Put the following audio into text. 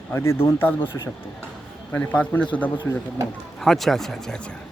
अगदी 2 तास बसू शकतो. पहिले 5 मिनिटसुद्धा बसू शकत नव्हतो. अच्छा अच्छा अच्छा अच्छा.